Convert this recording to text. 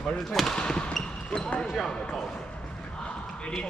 么是这样？为什么是这样的造型？